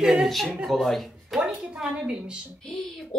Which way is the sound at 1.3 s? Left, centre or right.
Centre.